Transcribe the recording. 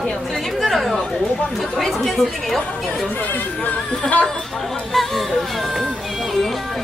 저 힘들어요. 저 noise canceling 에어팟 끼고 싶어요.